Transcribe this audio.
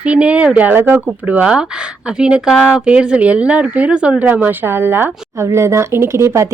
அஃபீனே அப்படி அழகாக கூப்பிடுவா. அஃபீனக்கா பேர் சொல்லி எல்லார் பேரும் சொல்கிறா மாஷா அல்லா. அவ்வளோதான். இன்னைக்கு டே.